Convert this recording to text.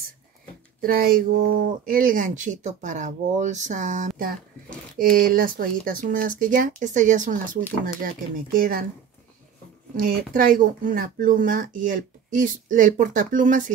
Traigo el ganchito para bolsa, las toallitas húmedas que ya, estas ya son las últimas ya que me quedan. Traigo una pluma y el portaplumas.